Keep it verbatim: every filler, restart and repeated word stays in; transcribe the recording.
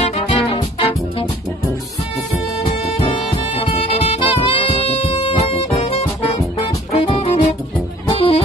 (no speech)